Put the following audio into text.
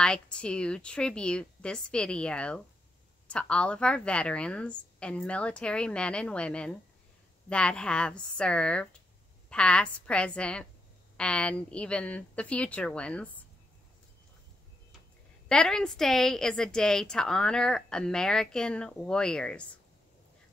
Like to tribute this video to all of our veterans and military men and women that have served, past, present, and even the future ones. Veterans Day is a day to honor American warriors.